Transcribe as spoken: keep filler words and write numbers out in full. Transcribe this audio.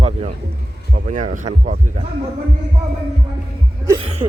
คอพี่น้องพอพญากับคันคอคือกัน ถ้าหมดวันนี้ก็ไม่มีวัน